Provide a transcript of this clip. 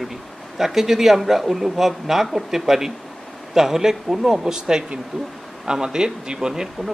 তাকে যদি আমরা অনুভব না করতে পারি, তাহলে কোনো অবস্থায় কিন্তু আমাদের জীবনের কোনো